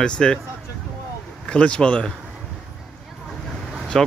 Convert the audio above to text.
Kılıç balığı. Çok.